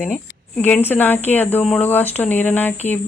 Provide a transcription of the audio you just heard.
ಗೆಣಸನ್ನ ಹಾಕಿ ಅದು ಮುಳುಗುವಷ್ಟು ನೀರನ್ನು ಹಾಕಿ.